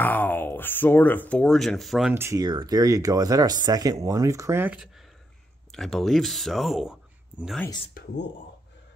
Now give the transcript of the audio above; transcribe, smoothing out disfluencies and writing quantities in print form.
Wow, Sword of Forge and Frontier. There you go. Is that our second one we've cracked? I believe so. Nice pool.